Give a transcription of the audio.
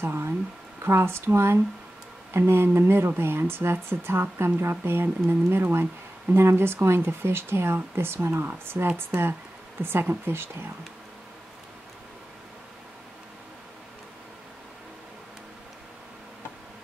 On, crossed one, and then the middle band. So that's the top gumdrop band, and then the middle one. And then I'm just going to fishtail this one off. So that's the second fishtail.